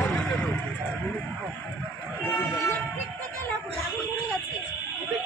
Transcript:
Electric থেকে আগুন ধরে গেছে।